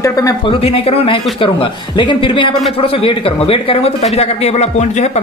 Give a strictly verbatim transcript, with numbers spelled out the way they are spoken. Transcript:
पे मैं फॉलो भी नहीं करूंगा, ना ही कुछ करूंगा, लेकिन फिर भी यहाँ पर मैं थोड़ा सा वेट करूंगा। वेट करूंगा तो तभी जाकर के ये वाला पॉइंट जो है।